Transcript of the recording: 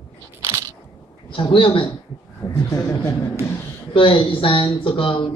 小朋友们，各位玉山志工。